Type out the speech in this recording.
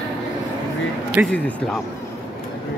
This is Islam.